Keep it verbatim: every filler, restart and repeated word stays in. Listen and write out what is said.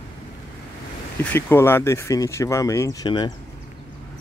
Que ficou lá definitivamente, né?